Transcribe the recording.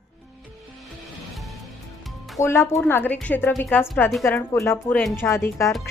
कोल्हापूर नागरिक क्षेत्र विकास प्राधिकरण कोल्हापूर यांच्या अधिकार.